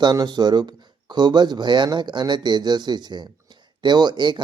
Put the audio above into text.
પોતાનું સ્વરૂપ ખૂબ જ ભયાનક અને તેજસ્વી છે. તેઓ એક.